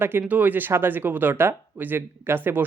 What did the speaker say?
কিন্তু ওই যে সাদা যে কবুতরটা ওই যে গাছে।